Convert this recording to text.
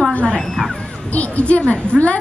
Ręka. I idziemy w lewo.